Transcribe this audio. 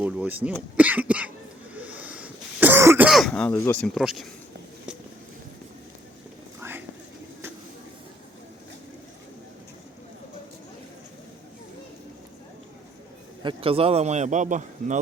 У Львові снігу. Але зовсім трошки. Як казала моя баба, на